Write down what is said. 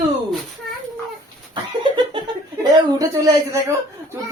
এ উঠে চলে আসছে দেখো।